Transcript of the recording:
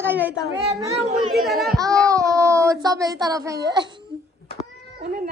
मेरी तरफ। मैं उनकी तरफ। ओ सब मेरी तरफ है ये।